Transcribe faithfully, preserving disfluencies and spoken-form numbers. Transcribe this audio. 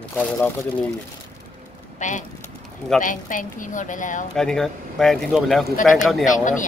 อุปกรณ์ของเราก็จะมี แป้ง แป้งแป้งที่นวดไว้แล้ว แป้งนี้ก็แป้งที่นวดไปแล้วคือแป้งข้าวเหนียวนะ